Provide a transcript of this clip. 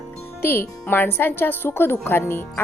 ती माणसांच्या सुखदुःखांनी.